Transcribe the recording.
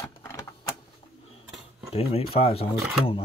Damn, 8 5s. I was killing.